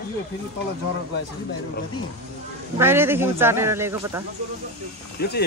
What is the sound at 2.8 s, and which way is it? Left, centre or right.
A man's voice, centre.